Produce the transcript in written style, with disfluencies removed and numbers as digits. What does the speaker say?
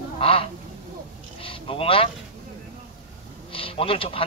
아, 무궁화? 오늘은 좀.